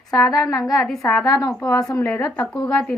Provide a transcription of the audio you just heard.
సాధారణంగా అది సాధారణ ఉపవాసం లేదా తక్కువగా.